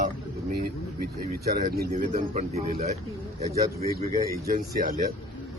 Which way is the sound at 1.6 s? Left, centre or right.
Right.